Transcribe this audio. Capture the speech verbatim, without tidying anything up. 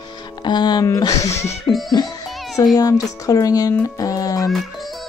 Um, so yeah, I'm just colouring in um,